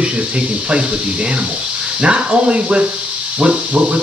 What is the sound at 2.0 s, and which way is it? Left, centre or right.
Speech, right.